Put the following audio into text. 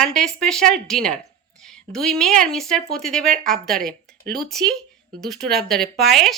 Sunday special dinner, দুই মেয়ে আর mister পতিদেবের আবদারে লুচি, দুষ্টুর আবদারে পায়েস।